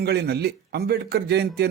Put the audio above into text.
ತಿಂಗಳಿನಲ್ಲಿ ಅಂಬೇಡ್ಕರ್ ಜಯಂತಿಯನ್ನು.